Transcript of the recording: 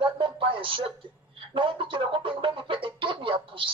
Même pas insecte, nayebi te, nakobenga même mpe eteni ya.